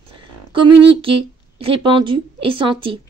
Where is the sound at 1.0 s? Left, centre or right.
Centre.